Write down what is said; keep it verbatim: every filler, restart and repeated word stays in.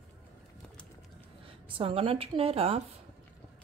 So I'm gonna turn it off.